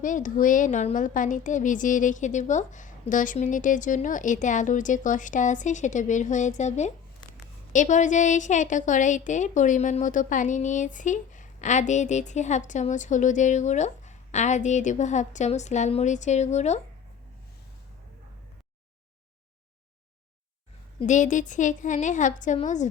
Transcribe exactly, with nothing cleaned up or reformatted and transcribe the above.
ধুয়ে নর্মাল পানিতে ভিজিয়ে রেখে দেব দশ মিনিটের জন্য। এতে আলুর যে কষটা আছে সেটা বের হয়ে যাবে। এ পর্যায়ে এসে একটা কড়াইতে পরিমাণ মতো পানি নিয়েছি, আর দিয়ে দিচ্ছি হাফ চামচ হলুদের গুঁড়ো, আর দিয়ে দেবো হাফ চামচ লাল মরিচের গুঁড়ো। দিয়ে দিচ্ছি এখানে হাফ চামচ।